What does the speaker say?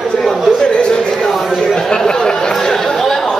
正話唔到啲你想剪啊！